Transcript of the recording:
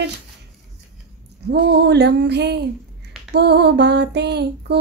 वो लम्हे वो बातें।